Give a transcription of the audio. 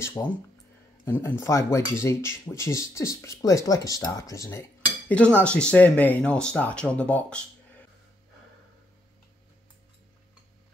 One and 5 wedges each, which is just like a starter, isn't it? It doesn't actually say main or starter on the box.